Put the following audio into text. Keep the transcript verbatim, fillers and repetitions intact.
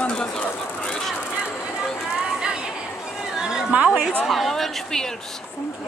马尾草。 Orange fields.